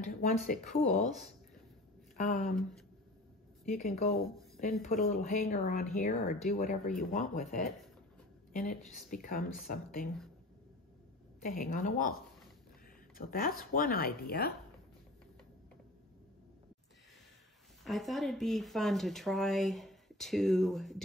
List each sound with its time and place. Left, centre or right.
0.0 s speech: left
3.6 s speech: left
11.4 s speech: left
13.3 s speech: left
17.8 s speech: centre